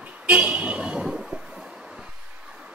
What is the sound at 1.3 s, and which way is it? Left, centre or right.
Train, centre.